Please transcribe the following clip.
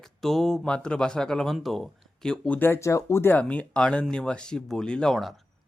तो मात्र भास्कर काकाला म्हणतो की उद्याच्या उद्या मी आनंद निवासची बोली लावणार.